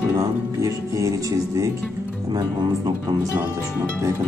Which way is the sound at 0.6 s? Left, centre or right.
Right.